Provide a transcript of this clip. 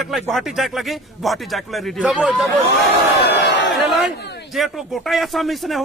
गुवाहाटी जाक लगी, गुवाहाटी जाक রেডি। যেহেতু গোটাই আসাম।